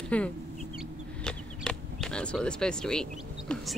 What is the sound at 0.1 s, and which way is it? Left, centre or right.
Speech, centre.